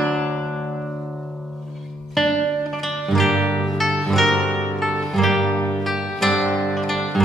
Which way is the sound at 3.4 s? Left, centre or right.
Centre.